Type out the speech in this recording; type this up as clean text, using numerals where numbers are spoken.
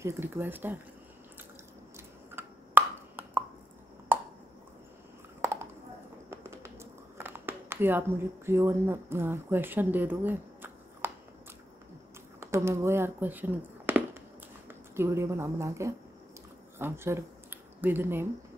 एक रिक्वेस्ट है कि आप मुझे Q&A question दे दोगे तो मैं वो यार क्वेश्चन की वीडियो बना बना के answer with name.